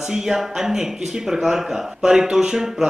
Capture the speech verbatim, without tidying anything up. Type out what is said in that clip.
या अन्य किसी प्रकार का पारितोषिक।